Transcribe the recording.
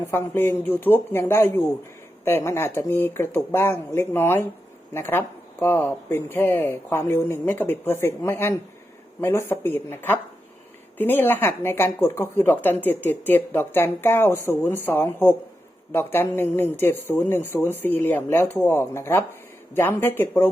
ฟังเพลง YouTube ยังได้อยู่ แต่มันอาจจะมีกระตุกบ้างเล็กน้อยนะครับ ก็เป็นแค่ความเร็ว1เมกะบิต per sec ไม่อั้น ไม่ลด speed นะครับ ทีนี้รหัสในการกดก็คือดอกจัน777ดอกจัน9026ดอกจัน117010สี่เหลี่ยมแล้วโทรออกนะครับ ย้ำแพ็กเกจโปร